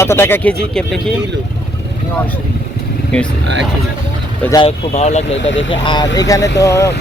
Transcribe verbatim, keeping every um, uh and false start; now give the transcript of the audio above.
কত টাকা কেজি কেমনে কি? তো যাই হোক, খুব ভালো লাগলো এটা দেখে। আর এখানে তো।